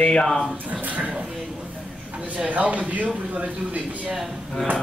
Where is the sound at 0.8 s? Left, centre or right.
Right.